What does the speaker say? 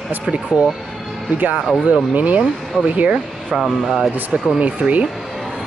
That's pretty cool. We got a little Minion over here from Despicable Me 3.